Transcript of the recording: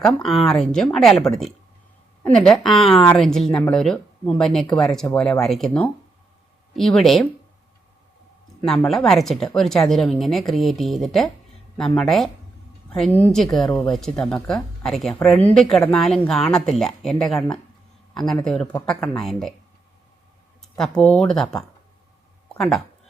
6 ഇഞ്ചും അടയാളപ്പെടുത്തി. എന്നിട്ട് ആ 6 ഇഞ്ചിൽ നമ്മളൊരു മുമ്പ് നെക്ക് വരച്ച പോലെ വരയ്ക്കുന്നു. ഇവിടെയും നമ്മൾ വരച്ചിട്ട് ഒരു ചതുരം ഇങ്ങനെ ക്രിയേറ്റ് ചെയ്തിട്ട് നമ്മുടെ ഫ്രഞ്ച് കർവ് വെച്ച് നമുക്ക് വരയ്ക്കാം. ഫ്രണ്ട് കിടന്നാലും കാണത്തില്ല. എന്റെ കണ്ണ് അങ്ങനത്തെ ഒരു പൊട്ടക്കണ്ണാണ് എന്റെ, തപ്പോട് തപ്പ. കണ്ടോ?